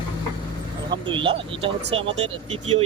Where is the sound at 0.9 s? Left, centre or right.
Centre.